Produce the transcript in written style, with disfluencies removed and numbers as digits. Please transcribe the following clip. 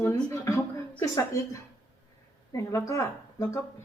นเอาคือสะอึก เนี่ยแล้วก็